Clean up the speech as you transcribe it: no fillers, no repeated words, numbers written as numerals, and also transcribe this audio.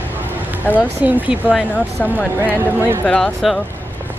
I love seeing people I know somewhat randomly, but also